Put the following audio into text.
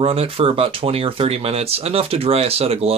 Run it for about 20 or 30 minutes, enough to dry a set of gloves.